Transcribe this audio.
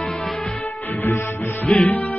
Już.